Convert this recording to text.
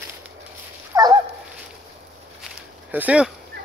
Jasně?